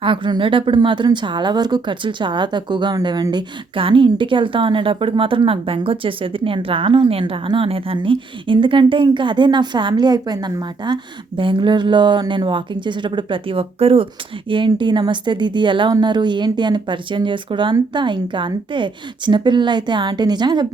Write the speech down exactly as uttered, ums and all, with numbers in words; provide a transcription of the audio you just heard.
అక్కడ ఉండేటప్పుడు మాత్రం చాలా వరకు ఖర్చులు చాలా తక్కువగా ఉండేవండి. కానీ ఇంటికి వెళ్తాం అనేటప్పటికి మాత్రం నాకు బెంగ వచ్చేసేది. నేను రాను, నేను రాను అనేదాన్ని. ఎందుకంటే ఇంకా అదే నా ఫ్యామిలీ అయిపోయిందనమాట. బెంగళూరులో నేను వాకింగ్ చేసేటప్పుడు ప్రతి ఒక్కరూ ఏంటి నమస్తే దీది ఎలా ఉన్నారు ఏంటి అని పరిచయం చేసుకోవడం అంతా ఇంకా అంతే. చిన్నపిల్లలు అయితే ఆంటీ నిజంగా.